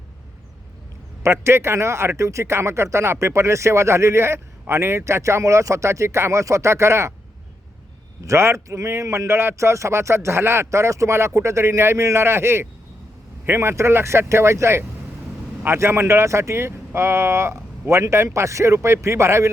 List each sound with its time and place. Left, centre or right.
1.2 s a man's voice: right
8.2 s a man's voice: right